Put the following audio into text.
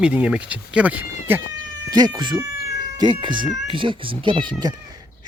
Miydin yemek için? Gel bakayım. Gel. Gel kuzu. Gel kızım. Güzel kızım. Gel bakayım gel.